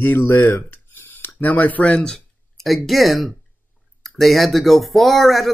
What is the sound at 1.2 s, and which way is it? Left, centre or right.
Speech, left.